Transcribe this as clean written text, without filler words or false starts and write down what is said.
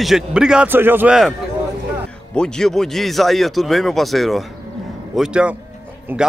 Gente, obrigado, seu Josué. Bom dia, Isaías. Tudo bem, meu parceiro? Hoje tem um gado.